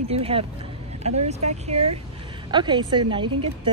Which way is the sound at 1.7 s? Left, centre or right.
Right.